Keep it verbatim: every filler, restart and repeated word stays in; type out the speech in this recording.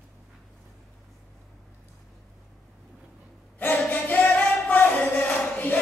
El que quiere puede.